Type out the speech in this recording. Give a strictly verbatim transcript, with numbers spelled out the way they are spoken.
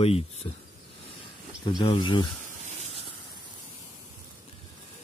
Боится. Тогда уже.